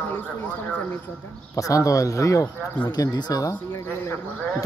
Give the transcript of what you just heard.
Jalisco, ya estamos en Michoacán. Pasando el río, como quien dice, ¿verdad? Sí, el río Lerma.